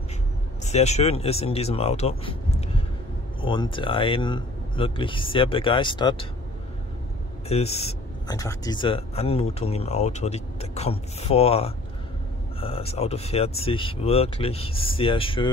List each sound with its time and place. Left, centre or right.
0.7 s speech: left
7.4 s speech: centre